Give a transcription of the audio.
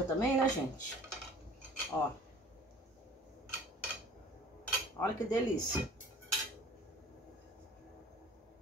Também, né, gente? Ó. Olha que delícia.